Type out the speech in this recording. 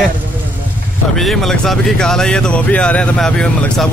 अभी जी मलिक साहब की कॉल आई है तो वो भी आ रहे हैं, तो मैं अभी मलिक साहब।